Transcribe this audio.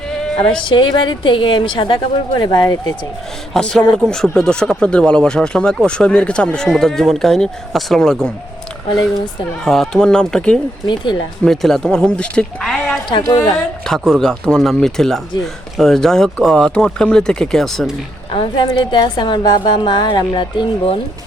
আবার সেই বাড়ি থেকে আমি সাদা কাপড় পরে বাড়িতে চাই। আসসালামু আলাইকুম সুপ্রিয় দর্শক, আপনাদের ভালোবাসা আসলাম এক অসহায় মেয়ের কাছে, আমরা শুনবো তার জীবন কাহিনী। আসসালামু আলাইকুম। ওয়ালাইকুম আসসালাম। হ্যাঁ, তোমার নামটা কি? মিথিলা। মিথিলা। তোমার হোম ডিস্ট্রিক্ট? ঠাকুরগাঁ। ঠাকুরগাঁ। তোমার নাম মিথিলা। জি। যাই হোক, তোমার ফ্যামিলি থেকে কে আছেন? আমার ফ্যামিলিতে আছে আমার বাবা মা আর আমরা তিন বোন।